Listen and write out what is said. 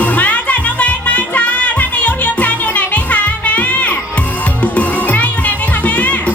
มาจ้ะน้องเบนมาจ้าท่านนายกเทียมจันทร์อยู่ไหนไหมคะแม่ แม่อยู่ไหนไหมคะแม่